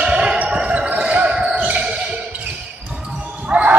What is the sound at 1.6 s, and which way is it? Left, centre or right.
Music, centre.